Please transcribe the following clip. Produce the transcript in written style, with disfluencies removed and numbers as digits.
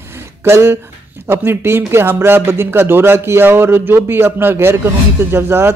कल अपनी टीम के हमरा बदीन का दौरा किया और जो भी अपना गैर कानूनी तजावुज़ात।